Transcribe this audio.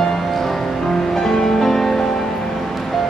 (no speech)